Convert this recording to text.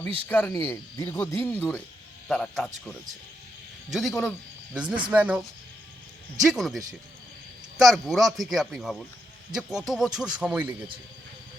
আবিষ্কার নিয়ে দীর্ঘদিন ধরে তারা কাজ করেছে। যদি কোনো বিজনেসম্যান হোক, যে কোনো দেশের, তার গোড়া থেকে আপনি ভাবুন যে কত বছর সময় লেগেছে।